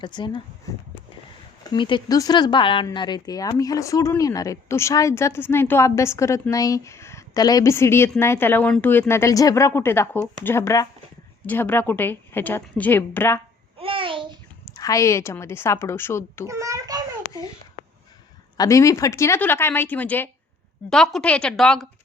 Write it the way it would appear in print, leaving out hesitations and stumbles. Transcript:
आहे ना, मी ते दुसरंच बाळ आणणार आहे. ते आम्ही ह्याला सोडून येणार आहे. तो शाळेत जातच नाही, तो अभ्यास करत नाही, त्याला ABCD येत नाही, त्याला 1 2 येत नाही. त्याला झेब्रा कुठे दाखव. झेब्रा, झेब्रा कुठे ह्याच्यात? झेब्रा नाही. हाय याच्यामध्ये, सापडो, शोध तू. तुम्हाला काय माहिती? अभि मी फटकी ना, तुला काय माहिती म्हणजे? डॉग कुठे याच्यात? डॉग.